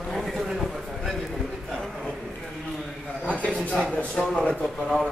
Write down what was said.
Anche se sei da solo, la tua parola.